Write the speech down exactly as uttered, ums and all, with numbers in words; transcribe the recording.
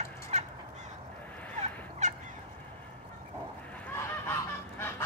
(no speech)